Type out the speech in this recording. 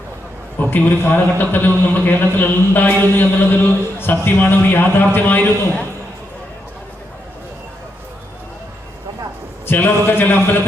ഒക്കെ ഒരു കാലഘട്ടത്തിൽ നമ്മുടെ കേരളത്തിൽ ഉണ്ടായിരുന്നു എന്നുള്ളതൊരു സത്യമാണ്, ഒരു യാഥാർത്ഥ്യമായിരുന്നു. ചിലർക്ക് ചില അമ്പലത്തിൽ.